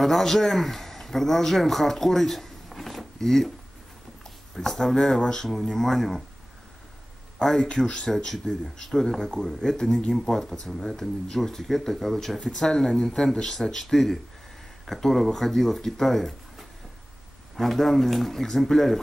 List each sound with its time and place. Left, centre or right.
0.0 s a man's voice: centre
4.6 s speech: centre
7.4 s speech: centre
7.8 s speech: centre